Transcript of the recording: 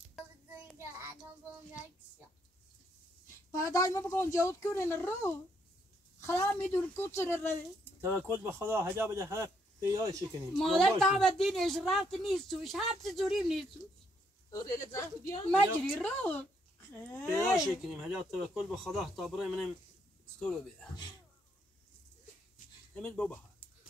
بعد ما بقول جود كورن الرو خلا میدون کوچر رو. توکل به خدا حجاب بالاخره پیدایش کنیم. مادر تا دینش رفت نیستوش هر چی زوریم نیستوش. مجری رو. پیدایش کنیم حجاب توکل به خدا تا برای منم ستولو بیده. همین بابا.